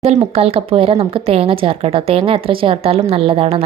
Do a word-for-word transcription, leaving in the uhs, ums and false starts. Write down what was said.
മുക്കാൽ കപ്പ് വരെ നമുക്ക് തേങ്ങ ചേർക്കാം കേട്ടോ. തേങ്ങ എത്ര ചേർത്താലും നല്ലതാണ്.